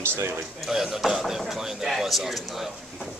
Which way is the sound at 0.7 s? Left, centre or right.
Centre.